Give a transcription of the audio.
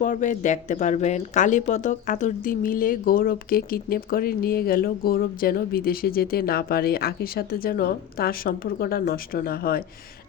পর্বে দেখতে পারবেন কালীপদক আতর্দি মিলে গৌরবকে কিডন্যাপ করে নিয়ে গেল। গৌরব যেন বিদেশে যেতে না পারে, আখির সাথে যেন তার সম্পর্কটা নষ্ট না হয়।